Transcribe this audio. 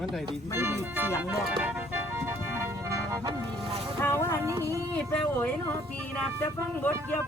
มันได้ดีที่ มันบีบเสียงเนาะ มันบีบ เอาอันนี้ไปโอยเนาะพี่นับจะฟังบทเกี่ยว